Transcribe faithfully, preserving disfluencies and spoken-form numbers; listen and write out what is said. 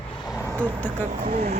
Тут така клумба.